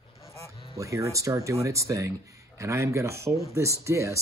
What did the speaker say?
We'll hear it start doing its thing, and I am going to hold this disc.